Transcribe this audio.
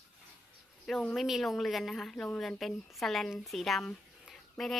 โรงไม่มีโรงเรือนนะคะโรงเรือนเป็นสแลนสีดำ ไม่ได้